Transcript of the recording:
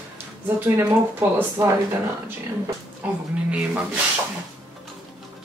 Zato i ne mogu pola stvari da nađem. Ovog ni nema više.